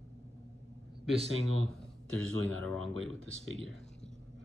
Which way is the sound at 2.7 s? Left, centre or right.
Right.